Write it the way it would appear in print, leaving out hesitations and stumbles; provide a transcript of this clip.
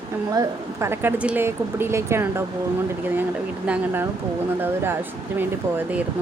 നമ്മൾ പാലക്കാട് ജില്ലയിലെ കുപ്പടിയിലേക്കാണ് കേട്ടോ പോയിക്കൊണ്ടിരിക്കുന്നത്. ഞങ്ങളുടെ വീടിന്റെ അങ്ങോട്ടാണ് പോകുന്നത്. അതൊരു ആവശ്യത്തിന് വേണ്ടി പോയതായിരുന്നു.